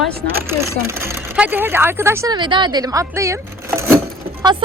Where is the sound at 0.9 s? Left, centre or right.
Centre.